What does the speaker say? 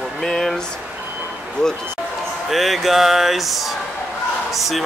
Meals. Good. Hey guys, see.